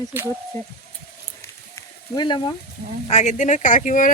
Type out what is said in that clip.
কিছু হচ্ছে বুঝলাম মা, আগের দিন ওই কাকিমারা।